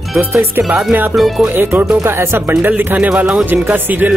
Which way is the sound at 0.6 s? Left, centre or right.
Right.